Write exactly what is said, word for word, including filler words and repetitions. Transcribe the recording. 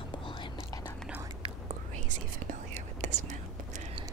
One, and I'm not crazy familiar with this map.